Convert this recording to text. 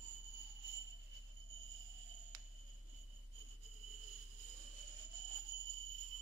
(no speech)